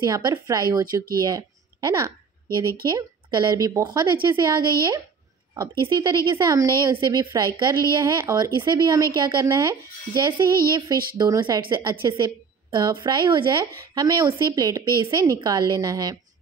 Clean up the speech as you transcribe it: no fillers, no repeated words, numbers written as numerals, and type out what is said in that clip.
यहाँ पर फ्राई हो चुकी है, है ना। ये देखिए कलर भी बहुत अच्छे से आ गई है। अब इसी तरीके से हमने उसे भी फ्राई कर लिया है और इसे भी हमें क्या करना है, जैसे ही ये फ़िश दोनों साइड से अच्छे से फ्राई हो जाए हमें उसी प्लेट पे इसे निकाल लेना है।